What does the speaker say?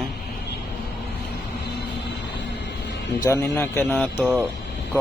জানি না কেন এত।